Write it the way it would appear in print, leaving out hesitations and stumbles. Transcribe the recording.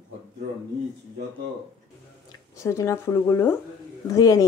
ভদ্র নীচ যত। সজনা ফুলগুলো ধুয়ে নিয়ে।